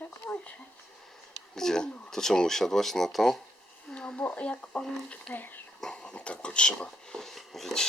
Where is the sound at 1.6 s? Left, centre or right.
Centre.